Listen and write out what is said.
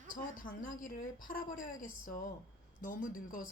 저 당나귀를 팔아버려야겠어. 너무 늙어서.